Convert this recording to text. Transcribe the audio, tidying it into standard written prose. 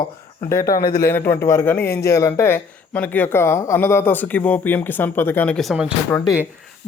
Data అనేది లేనటువంటి వారు కానీ ఏం చేయాలంటే మనకి యొక్క అన్నదాత సుఖీభవ పిఎం కిసాన్ పథకానికి సంబంధించినటువంటి.